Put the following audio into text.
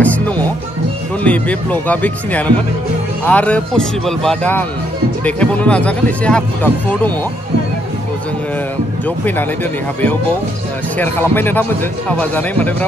दङ। थ' नैबे ब्लगा बेखिनियानोमोन, आरो पसिबोलबा दा आं देखायबावनो नाजागोन, एसे हाखु दाखुआव दङ। थ' जोङो ज' फैनानै दिनै हाबायाव बाव शेयार खालामबाय नोंथांमोनजों हाबा जानाय मानायफ्रा।